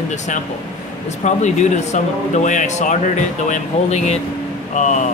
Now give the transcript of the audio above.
The sample. It's probably due to the way I soldered it, the way I'm holding it.